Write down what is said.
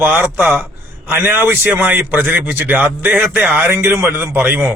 വാർത്ത അനാവശ്യമായി പ്രചരിപ്പിച്ചിട്ട് അദ്ദേഹത്തെ ആരെങ്കിലും വല്ലതും പറയുമോ?